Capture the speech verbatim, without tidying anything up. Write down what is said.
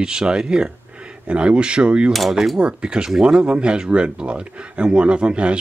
Each side here. And I will show you how they work, because one of them has red blood and one of them has